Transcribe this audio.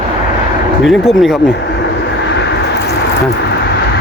อยู่ในพุ่มนี่ครับนี่ นั่น